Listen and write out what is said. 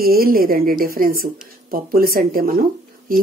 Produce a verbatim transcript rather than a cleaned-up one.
ఏం లేదండి డిఫరెన్స్. పప్పులుసు అంటే మనం.